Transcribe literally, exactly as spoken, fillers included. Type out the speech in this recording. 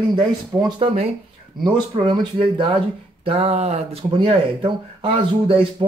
Em dez pontos também nos programas de fidelidade da, das companhias aéreas. Então, a Azul dez pontos.